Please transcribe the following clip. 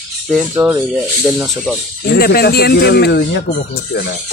dentro del nosocomio. Independientemente. ¿Cómo funciona?